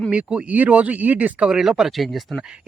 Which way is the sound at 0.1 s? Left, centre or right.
Right.